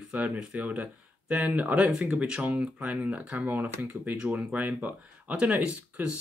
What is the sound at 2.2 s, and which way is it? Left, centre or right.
Speech, centre.